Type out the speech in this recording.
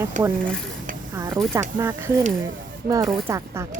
คน รู้จักมากขึ้น เมื่อรู้จักปาก